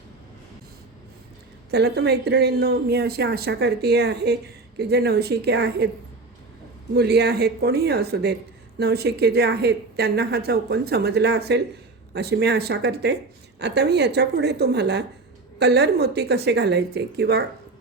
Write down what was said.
चला तर मैत्रिणींनो, मी अशी आशा करते आहे की जे नवशिके आहेत, मुली आहेत, कोणीही असू देत, नवशिके जे आहेत त्यांना हा चौकोन समजला असेल अशी मी आशा करते. आता मी याच्यापुढे तुम्हाला कलर मोती कसे घालायचे किंवा